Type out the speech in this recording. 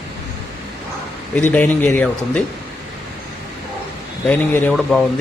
ఇది dining area అవుతుంది. Dining area కూడా బాగుంది.